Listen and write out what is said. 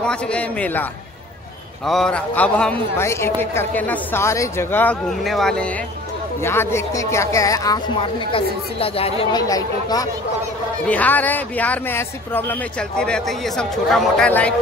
पहुंच गए मेला और अब हम भाई एक एक करके ना सारे जगह घूमने वाले हैं। यहाँ देखते हैं क्या क्या है। आंख मारने का सिलसिला जारी है भाई लाइटों का। बिहार है, बिहार में ऐसी प्रॉब्लम चलती रहती है। ये सब छोटा मोटा लाइट।